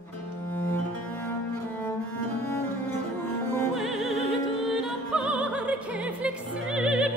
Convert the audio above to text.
Pourquoi de la part flexible.